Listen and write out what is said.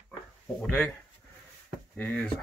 What we'll do is